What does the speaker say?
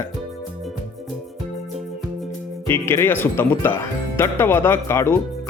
ಈ ಕೆರೆಯ ಸುತ್ತಮುತ್ತ ದಟ್ಟವಾದ ಕಾಡು.